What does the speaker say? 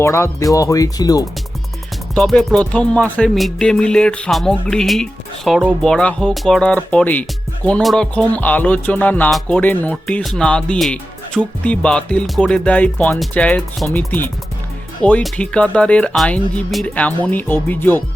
বরাত দেওয়া হয়েছিল। তবে প্রথম মাসে মিড ডে মিলের সামগ্রী সরবরাহ করার পরে কোনো রকম আলোচনা না করে, নোটিশ না দিয়ে চুক্তি বাতিল করে দেয় পঞ্চায়েত সমিতি। ওই ঠিকাদারের আইনজীবীর এমনই অভিযোগ।